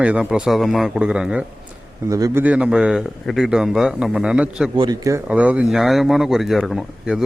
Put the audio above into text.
இதுதான் பிரசாதமாக கொடுக்குறாங்க. இந்த விபூதியை நம்ம இட்டுக்கிட்டு வந்தால் நம்ம நினச்ச கோரிக்கை, அதாவது நியாயமான கோரிக்கையாக இருக்கணும். எது.